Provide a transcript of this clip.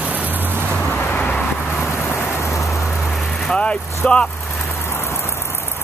All right, stop.